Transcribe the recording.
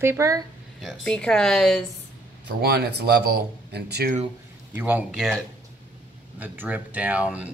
Paper. Yes. Because for one, it's level, and two, you won't get the drip down.